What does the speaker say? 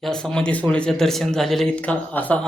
या समाधी सोहळ्याचे दर्शन झालेले इतका असा.